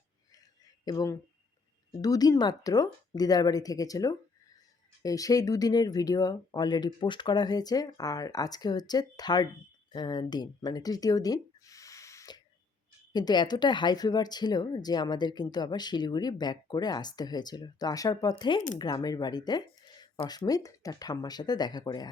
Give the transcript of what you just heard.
এবং দুদিন মাত্র দিদার বাড়ি থেকেছিল। সেই দুদিনের video already post করা হয়েছে। আর আজকে হচ্ছে থার্ড দিন, মানে তৃতীয় দিন। কিন্তু এতটাই হাই ফিভার ছিল যে আমাদের কিন্তু আবার শিলিগুড়ি ব্যাক করে আসতে হয়েছিল। তো আসার পথে গ্রামের বাড়িতে অস্মিত তার ঠাম্মার সাথে দেখা করে।